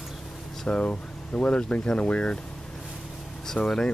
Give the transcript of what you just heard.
So the weather's been kind of weird. So it ain't